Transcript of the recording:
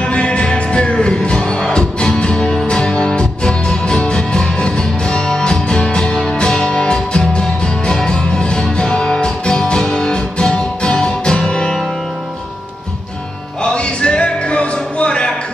In Asbury Park. All these echoes of what I